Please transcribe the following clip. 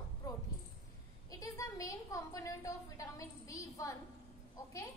Protein. It is the main component of vitamin B1, okay.